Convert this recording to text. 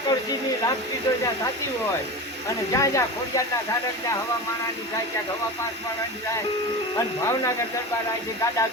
કળશીની લાપસી તો જ્યાં થતી હોય અને જ્યાં જ્યાં ખોડિયારના ધારક જ્યાં હવા માણાની જાય, ક્યાંક હવા 5 માણાની જાય અને ભાવનગર દરબાર આવી ગાડા.